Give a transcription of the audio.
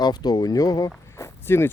Авто у нього. Ціни.